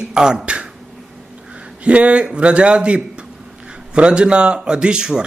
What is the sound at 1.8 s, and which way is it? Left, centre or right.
A man's voice, right.